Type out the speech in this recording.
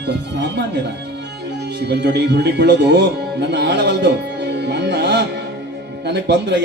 ಸಾಮಾನ್ಯ ರಾಜ. ಶಿವನ್ ಜೋಡಿ ಹುರುಳಿಕೊಳ್ಳೋದು ನನ್ನ ಆಳವಲ್ದು. ನನಗ್ ಬಂದ್ರೆ.